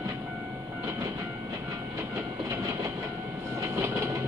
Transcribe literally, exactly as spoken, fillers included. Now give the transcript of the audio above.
(no speech)